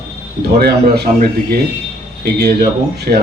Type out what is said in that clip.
ধরে আমরা সামনের দিকে এগিয়ে যাব। সে।